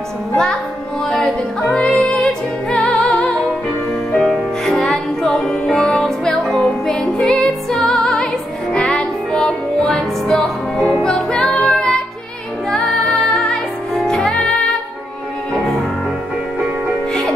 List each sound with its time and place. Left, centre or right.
1.0 s music: centre
13.9 s music: centre